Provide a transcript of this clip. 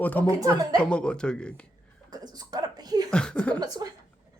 더 먹어. 괜찮은데? 더 먹어 저기 여기. 그 숟가락 잠깐만 숟가락.